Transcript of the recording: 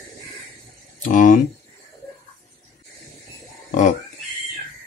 On, off.